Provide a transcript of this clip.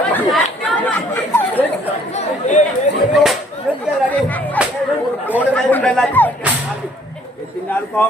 எத்தனை நாள்.